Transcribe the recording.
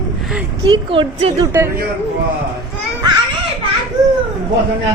কি করছে দুটো? আরে দাদু।